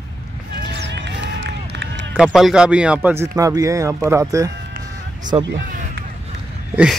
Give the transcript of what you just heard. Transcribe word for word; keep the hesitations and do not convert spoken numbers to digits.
Couple का भी यहाँ पर जितना भी है यहाँ पर आते हैं सब लोग।